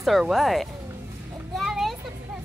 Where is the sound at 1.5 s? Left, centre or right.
Centre.